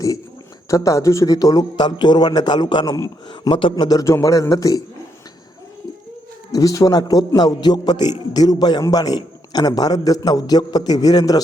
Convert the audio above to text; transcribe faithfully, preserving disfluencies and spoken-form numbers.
છતાં હજુ સુધી ચોરવાડને તાલુકાનો મથકનો દરજ્જો મળેલ નથી. વિશ્વના ટોચના ઉદ્યોગપતિ ધીરુભાઈ અંબાણી અને ભારત દેશના ઉદ્યોગપતિ વિરેન્દ્ર.